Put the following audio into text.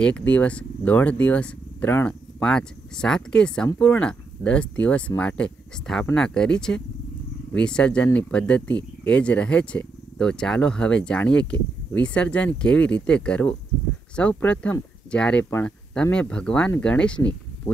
એક દિવસ, દોઢ દિવસ, 3, 5, 7 કે સંપૂર્ણ 10 દિવસ માટે સ્થાપના કરી છે. વિસર્જનની પદ્ધતિ એ જ રહે છે. તો ચાલો હવે જાણીએ કે વિસર્જન કેવી રીતે કરવું. સૌપ્રથમ જ્યારે પણ તમે ભગવાન ગણેશની